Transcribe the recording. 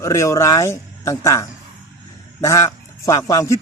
เลวร้ายต่างๆนะฮะฝากความคิด